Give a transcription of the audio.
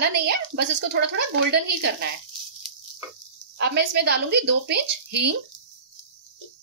नहीं है, बस इसको थोड़ा थोड़ा गोल्डन ही करना है। अब मैं इसमें डालूंगी 2 पिंच हींग।